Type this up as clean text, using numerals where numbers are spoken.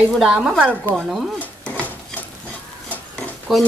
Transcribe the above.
கைவிடாமல் வறுக்கணும். கொஞ்சம்.